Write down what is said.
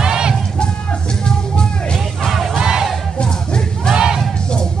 大声的喂，大手。